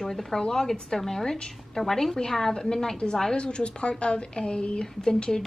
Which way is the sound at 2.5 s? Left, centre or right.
Left.